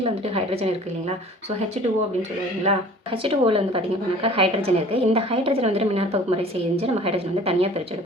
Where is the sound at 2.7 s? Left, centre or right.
Right.